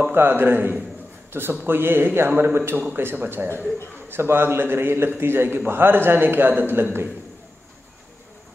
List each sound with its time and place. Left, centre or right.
0.1 s a man's voice: right